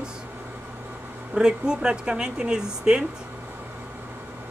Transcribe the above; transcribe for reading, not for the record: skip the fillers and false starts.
Recuo praticamente inexistente.